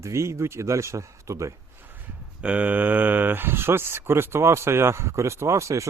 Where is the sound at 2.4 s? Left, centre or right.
Centre.